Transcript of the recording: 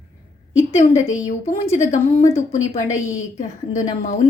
ಇತ್ತೆ ಉಂಡತೆ ಈ ಉಪ್ಪು ಮುಂಚಿದ ಗಮ್ಮತ್ ಉಪ್ಪುನಿ ಪಂಡ ಈ ಒಂದು ನಮ್ಮ.